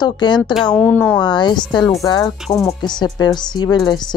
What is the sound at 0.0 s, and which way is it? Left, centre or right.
Speech, centre.